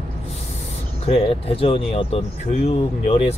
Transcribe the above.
그래, 대전이 어떤 교육열에서.